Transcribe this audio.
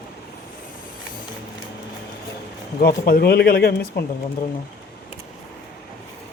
గత 10 రోజులకి ఇలాగే అమ్మేసుకుంటాను అందరూ.